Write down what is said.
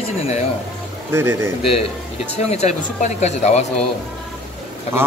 지는 애요. 네네네. 근데 이게 체형이 짧은 short body까지 나와서 가격이.